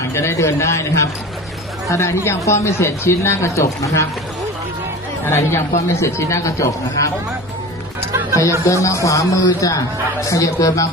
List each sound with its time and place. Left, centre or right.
0.1 s a man's voice: left
5.2 s a man's voice: left
8.6 s a man's voice: left